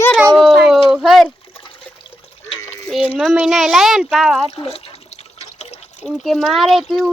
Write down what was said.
ઓ હર એ mummy ના લાયા ને પાવા, એટલે એમ કે મારે પીવું.